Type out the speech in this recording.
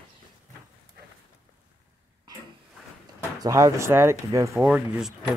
It's a hydrostatic to go forward. You just pivot.